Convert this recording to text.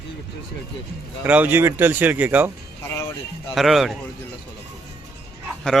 विठ्ठल शेळके. रावजी विठ्ठल शेळके, गाव? हरळवाडी. हरळवाडी. जिल्हा सोलापूर. हरळ.